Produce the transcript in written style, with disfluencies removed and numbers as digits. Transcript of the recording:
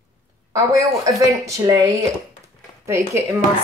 I will eventually be getting my